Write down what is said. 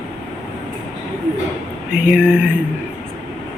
Ayan.